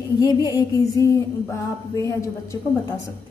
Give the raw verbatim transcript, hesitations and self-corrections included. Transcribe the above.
ये भी एक इजी आप वे है जो बच्चे को बता सकते हैं।